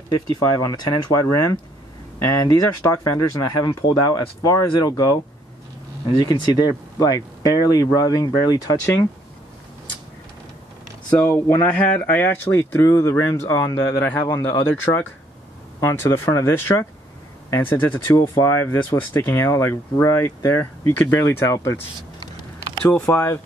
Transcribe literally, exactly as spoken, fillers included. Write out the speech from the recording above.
fifty-five on a ten inch wide rim. And these are stock fenders, and I haven't pulled out as far as it'll go. As you can see, they're like barely rubbing, barely touching. So when I had, I actually threw the rims on the that I have on the other truck onto the front of this truck. And since it's a two oh five, this was sticking out like right there. You could barely tell, but it's two oh five.